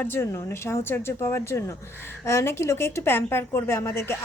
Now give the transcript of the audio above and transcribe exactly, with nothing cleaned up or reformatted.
জন্য, না সাহচর্য পাওয়ার জন্য, নাকি লোকে একটু প্যাম্পার করবে আমাদেরকে।